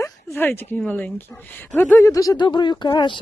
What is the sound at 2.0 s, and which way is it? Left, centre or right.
Speech, left.